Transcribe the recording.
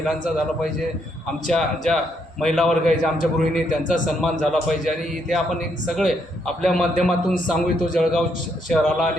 महिलांचा झाला पाहिजे. आमच्या ज्या महिला वर्ग आहे, ज्या आमच्या गृहिणी, त्यांचा सन्मान झाला पाहिजे. आणि इथे आपण एक सगळे आपल्या माध्यमातून सांगू इच्छितो जळगाव शहराला आणि.